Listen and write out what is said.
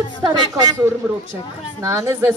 Stary kocur Mruczek, znany ze